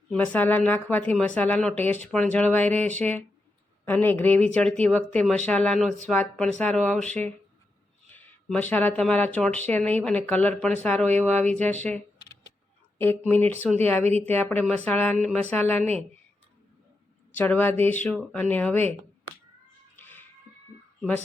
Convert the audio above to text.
મસાલા નાખવાથી મસાલાનો ટેસ્ટ પણ જળવાઈ રહેશે અને ગ્રેવી ચડતી વખતે મસાલાનો સ્વાદ પણ સારો આવશે. મસાલા તમારા ચોંટશે નહીં અને કલર પણ સારો એવો આવી જશે. 1 મિનિટ સુધી આવી રીતે આપણે મસાલાને ચડવા દઈશું અને હવે.